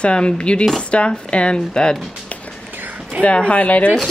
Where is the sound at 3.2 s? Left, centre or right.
Left.